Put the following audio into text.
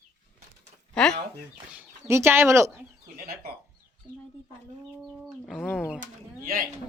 ฮะ ดีใจบ่ลูก ขึ้นได้ไหนปอก สบายดีป่าลุง โอ้ เย้